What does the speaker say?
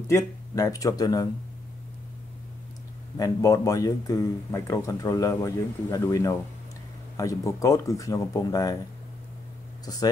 ទៀតដែលភ្ជាប់ទៅនឹង mainboard របស់យើងគឺ microcontroller របស់យើងគឺ Arduino ហើយចំពោះកូដគឺខ្ញុំកំពុងតែសរសេរ។